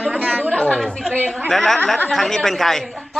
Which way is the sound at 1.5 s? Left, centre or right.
Centre.